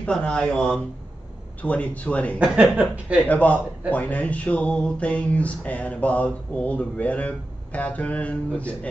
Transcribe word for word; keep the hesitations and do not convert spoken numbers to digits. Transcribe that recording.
An eye on twenty twenty Okay. about financial things and about all the weather patterns. Okay.